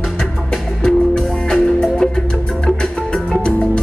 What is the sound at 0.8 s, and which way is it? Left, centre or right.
Music, centre.